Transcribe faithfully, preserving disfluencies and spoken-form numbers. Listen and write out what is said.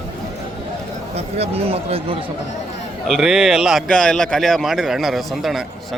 ಸಕ್ರೆ ನಿಮ್ಮ ಹತ್ರ ಐತೆ ನೋಡಿ ಸ್ವಲ್ಪ. ಅಲ್ರಿ, ಎಲ್ಲ ಹಗ್ಗ ಎಲ್ಲ ಖಾಲಿ ಮಾಡಿರ ಅಣ್ಣಾರ ಸಂತಣ್ಣ.